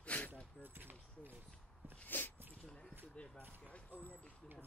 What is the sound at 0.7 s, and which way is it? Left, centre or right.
Speech, right.